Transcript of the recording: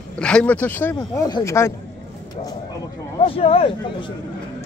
الحيمه تاع طيبة؟ شحال؟ ماشي هاي.